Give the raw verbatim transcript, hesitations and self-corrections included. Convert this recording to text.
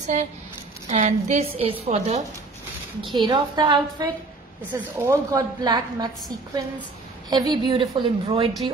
And this is for the घेरा of the outfit. This is all got black matte sequins, heavy beautiful embroidery.